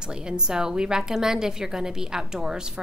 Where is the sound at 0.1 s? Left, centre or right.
Right.